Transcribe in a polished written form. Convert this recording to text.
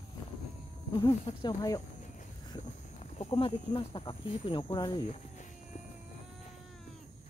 うん、さきちゃんおはよう。ここまで来ましたか。キジ君に怒られるよ。